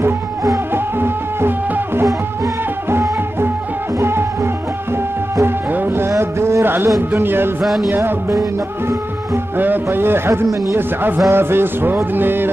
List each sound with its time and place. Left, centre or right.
0.9 s music: right
2.9 s music: right
5.4 s music: right
6.6 s music: right
7.0 s a man's voice: right
7.6 s music: centre
8.0 s music: right
9.6 s a man's voice: right